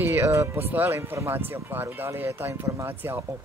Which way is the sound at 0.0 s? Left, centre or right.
Right.